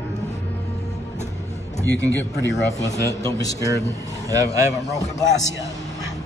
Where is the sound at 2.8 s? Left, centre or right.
Centre.